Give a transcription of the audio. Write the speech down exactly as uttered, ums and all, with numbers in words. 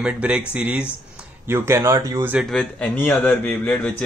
Limit Break series. You cannot use it with any other Beyblade, which